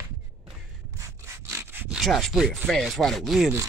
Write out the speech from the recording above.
Try to spray it fast while the wind is